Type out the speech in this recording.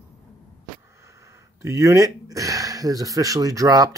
The unit is officially dropped.